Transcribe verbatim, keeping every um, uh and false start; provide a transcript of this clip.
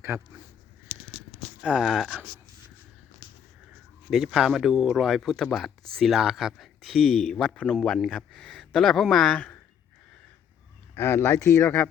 ครับ อ่า เดี๋ยวจะพามาดูรอยพุทธบาทศิลาครับ ที่วัดพนมวันครับ ตอนแรกเขามา อ่าหลายทีแล้วครับ